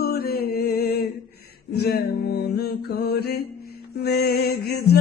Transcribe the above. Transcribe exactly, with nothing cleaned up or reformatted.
দূরে, যেমন করে মেঘ।